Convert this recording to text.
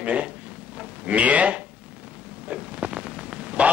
Mi? Niye?